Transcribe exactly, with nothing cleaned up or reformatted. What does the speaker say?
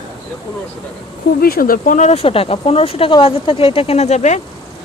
খুবই সুন্দর, পনেরোশো টাকা। পনেরোশো টাকা বাজেট থাকলে এটা কেনা যাবে।